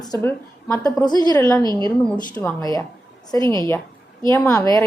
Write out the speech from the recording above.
Constable, மற்ற procedure எல்லாம் நீங்கள் இருந்து முடிச்சுட்டு வாங்க ஐயா. சரிங்க ஐயா. ஏம்மா வேற?